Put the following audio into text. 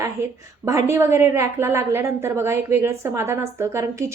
आहेत. भांडी वगैरे रॅकला लागल्यानंतर बघा एक वेगळंच समाधान असतं, कारण की.